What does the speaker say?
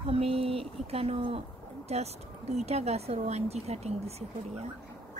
আমি ইকানো জাস্ট দুইটা গাছর 1G cutting দিছি করিয়া।